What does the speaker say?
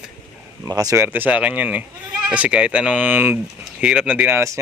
Makaswerte sa akin yan eh. Kasi kahit anong hirap na dinanas niya.